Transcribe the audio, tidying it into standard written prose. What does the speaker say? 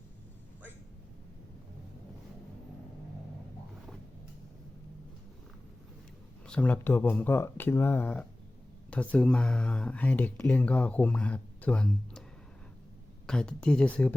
สำหรับตัวผมก็คิดว่า ถ้าซื้อมาให้เด็กเล่นก็คุ้มนะครับ ส่วน ใครที่จะซื้อไป